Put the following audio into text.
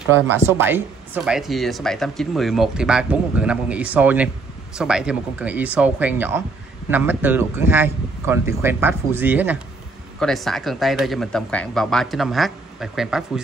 Rồi mã số 7, số 7 thì số 7 8 9 11 thì 3 4 con cần 5 con ISO nha. Số 7 thì một con cần ISO khoen nhỏ 5m4 độ cứng 2, còn thì khoen pad Fuji hết nha. Con này xả cần tay rơi cho mình tầm khoảng vào 3.5h, đây khoen pad Fuji.